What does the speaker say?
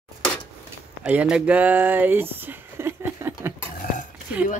Ayan na guys.